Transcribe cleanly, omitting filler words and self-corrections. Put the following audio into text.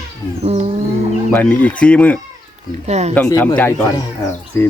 อืม วันนี้อีก4 มื้อ ค่ะ ต้องทำใจก่อนเออ4